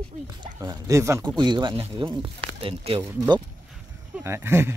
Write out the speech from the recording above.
Lê Văn Quốc Uy các bạn nhé, tên kêu đốp. Đấy.